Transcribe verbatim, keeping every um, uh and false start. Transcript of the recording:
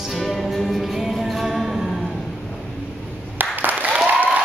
Still get up.